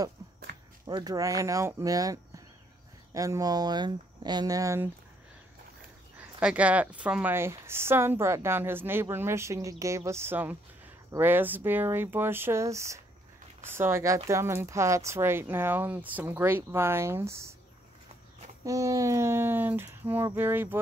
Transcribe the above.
We're drying out mint and mullein, and then I got from my son, brought down his neighbor in Michigan, gave us some raspberry bushes. So I got them in pots right now, and some grapevines and more berry bushes.